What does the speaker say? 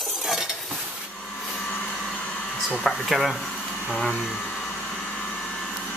It's all back together.